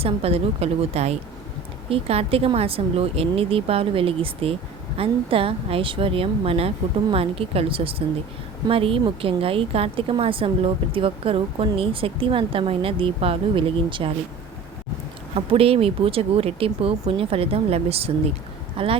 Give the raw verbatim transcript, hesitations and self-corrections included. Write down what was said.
సంపదలు కలుగుతాయి. ఈ కార్తీక మాసంలో ఎన్ని దీపాలు వెలిగిస్తే అంత ఐశ్వర్యం మన కుటుంబానికి కలిసొస్తుంది. మరి ముఖ్యంగా ఈ కార్తీక మాసంలో ప్రతి ఒక్కరూ కొన్ని శక్తివంతమైన దీపాలు వెలిగించాలి. అప్పుడే మీ పూజకు రెట్టింపు పుణ్య ఫలితం లభిస్తుంది. అలాగే.